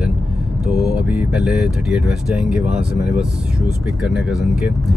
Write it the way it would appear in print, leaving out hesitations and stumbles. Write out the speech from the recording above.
तो अभी पहले 38 वेस्ट जाएंगे, वहाँ से मैंने बस शूज़ पिक करने कज़न के।